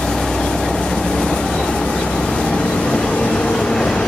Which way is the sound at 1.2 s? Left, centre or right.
Centre.